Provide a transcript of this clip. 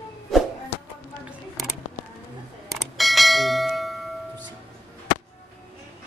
Ayun.